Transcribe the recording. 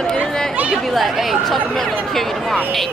The internet, it could be like, hey, chocolate milk gonna kill you tomorrow. Hey,